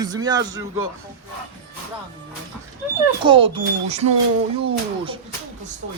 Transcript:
Zmiażdżył go. Koduś, no już.